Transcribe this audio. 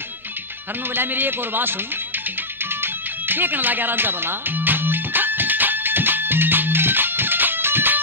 हरनु बोला मेरी एक और बात सुन। के कहने लगा रांझा भला।